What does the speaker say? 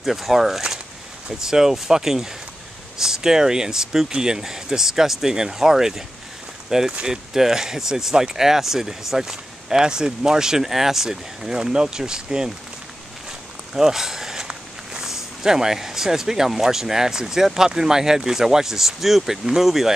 Horror. It's so fucking scary and spooky and disgusting and horrid that it's like acid. It's like acid, Martian acid. You know, melt your skin. Ugh. So anyway, speaking of Martian acid, see, that popped in my head because I watched this stupid movie.